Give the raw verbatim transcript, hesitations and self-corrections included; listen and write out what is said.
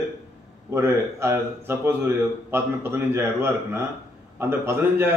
ஒரு சப்போஸ் ஒரு பத்து பதினஞ்சாயிரம் ரூபா இருக்குன்னா அந்த பதினஞ்சாயிரம்.